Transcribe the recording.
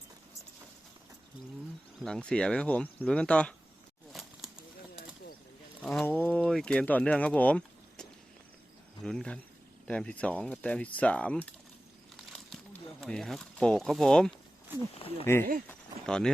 หลังเสียไปครับผมลุ้นกันต่อ เอาโอ้ยเกมต่อเนื่องครับผม ลุ้นกัน แต้มที่สองกับแต้มที่สาม นี่ครับโปกครับผม นี่ ต่อเนื่อง